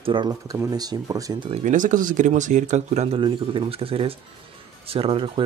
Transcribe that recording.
Capturar los Pokémon 100% de. En este caso, si queremos seguir capturando, lo único que tenemos que hacer es cerrar el juego.